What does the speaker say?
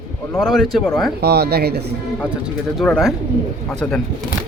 ও, নর আবার ইচ্ছে বড়, হ্যাঁ? হ্যাঁ, দেখাইতেছি। আচ্ছা ঠিক আছে, জোড়াটা, হ্যাঁ? আচ্ছা দেন।